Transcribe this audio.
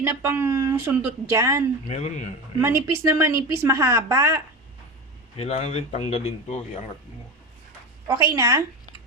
Na pang sundot dyan. Meron nga. Manipis na manipis, mahaba. Kailangan rin tanggalin to, iangat mo. Okay na?